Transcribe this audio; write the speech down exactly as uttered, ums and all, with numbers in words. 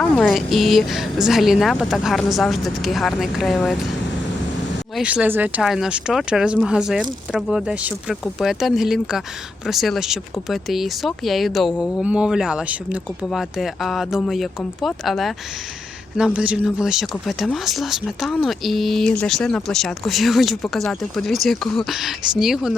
І взагалі небо так гарно, завжди такий гарний краєвид. Ми йшли, звичайно, що через магазин. Треба було дещо прикупити. Ангелінка просила, щоб купити їй сок. Я її довго умовляла, щоб не купувати, а вдома є компот, але нам потрібно було ще купити масло, сметану, і зайшли на площадку. Я хочу показати, подивіться, якого снігу.